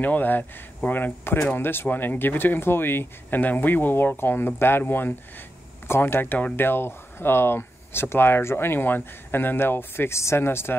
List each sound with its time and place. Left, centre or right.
0.0 s speech: left